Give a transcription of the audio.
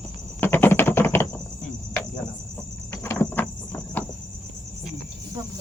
गेला.